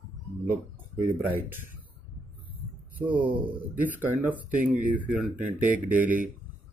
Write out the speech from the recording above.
Look very bright. So this kind of thing, if you take daily,